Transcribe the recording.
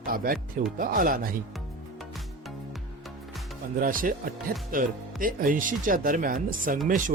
ताब्यात ठेवता आला नाही. 1578 ते 80च्या दरम्यान संगमेश्वर.